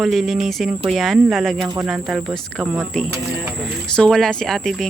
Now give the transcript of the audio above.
Lilinisin ko yan, lalagyan ko ng talbos kamote. So wala si Ate Bing.